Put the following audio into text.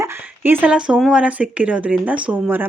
ಈ ಸಲ ಸೋಮವಾರ ಸಿಕ್ಕಿರೋದ್ರಿಂದ ಸೋಮವಾರ.